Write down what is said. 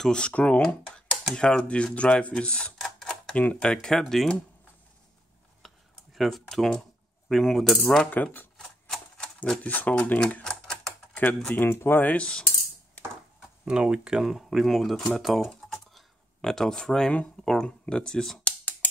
Two screw. The hard disk drive is in a caddy. We have to remove that bracket that is holding caddy in place. Now we can remove that metal frame, or that is.